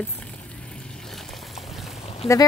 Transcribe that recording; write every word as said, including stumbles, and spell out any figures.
The very